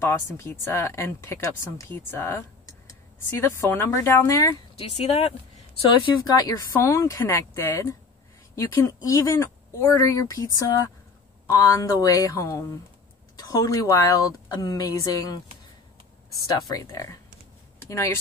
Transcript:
Boston Pizza and pick up some pizza. See the phone number down there? Do you see that? So if you've got your phone connected, you can even order your pizza on the way home. Totally wild, amazing stuff right there. You know, you're